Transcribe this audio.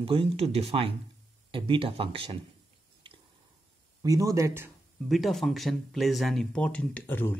I'm going to define a beta function. We know that beta function plays an important role.